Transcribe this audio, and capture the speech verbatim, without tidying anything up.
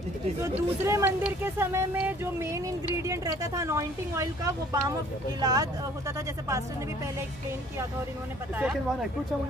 तो दूसरे मंदिर के समय में जो मेन इंग्रेडिएंट रहता था अनॉइंटिंग ऑयल का, वो बाम ऑफ गिलाद होता था, जैसे पास्टर ने भी पहले एक्सप्लेन किया था और इन्होंने बताया। Second one, I put some.